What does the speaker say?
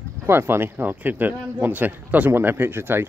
Quite funny. Oh, kid that doesn't want their picture taken.